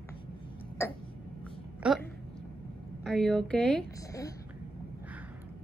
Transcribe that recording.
Oh, are you okay?